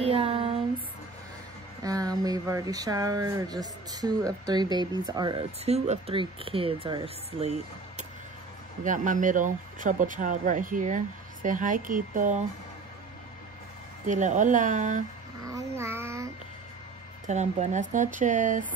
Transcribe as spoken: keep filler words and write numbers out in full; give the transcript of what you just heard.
Días. Um, we've already showered. We're just two of three babies are two of three kids are asleep. We got my middle trouble child right here. Say hi, Quito. Dile hola. Hola. Tell them buenas noches.